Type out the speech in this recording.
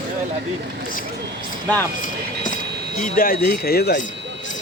না কি দেয় দেখি খাইয়ে যাই।